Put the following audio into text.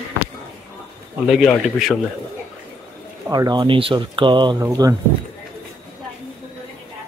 अलग ही आर्टिफिशियल है। अडानी सर का लोगन।